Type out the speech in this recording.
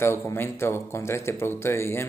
Documentos contra este productor de